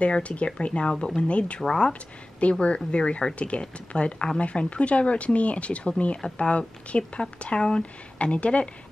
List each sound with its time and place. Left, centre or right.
0.0 s speech: left
2.6 s speech: left